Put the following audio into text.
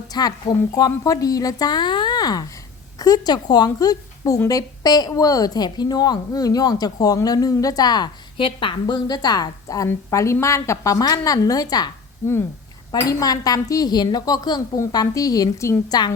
สชาติกลมกล่อมพอดีแล้วจ้า คือเจ้าของคือปรุงได้เป๊ะเวอร์แท้พี่น้อง ย่องเจ้าของแล้วหนึ่งเด้อจ้า เฮ็ดตามเบิ่งเด้อจ้า อันปริมาณก็ประมาณนั้นเลยจ้า ปริมาณตามที่เห็นแล้วก็เครื่องปรุงตามที่เห็นจริงจัง